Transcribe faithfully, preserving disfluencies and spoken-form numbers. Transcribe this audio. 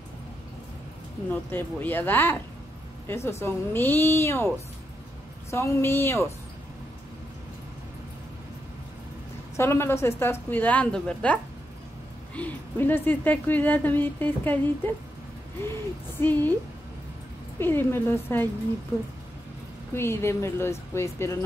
No te voy a dar. Esos son míos. Son míos. Solo me los estás cuidando, ¿verdad? Me los está cuidando mis pescaditos. Sí. Cuídemelos allí, pues. Cuídemelos, pues, pero no.